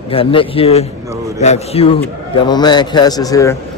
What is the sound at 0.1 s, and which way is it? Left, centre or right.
A man's voice, centre.